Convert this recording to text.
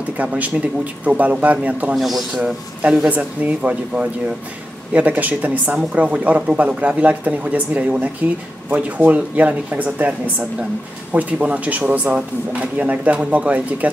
Matematikában is mindig úgy próbálok bármilyen tananyagot elővezetni, vagy érdekessé tenni számukra, hogy arra próbálok rávilágítani, hogy ez mire jó neki, vagy hol jelenik meg ez a természetben. Hogy Fibonacci sorozat, meg ilyenek, de hogy maga egy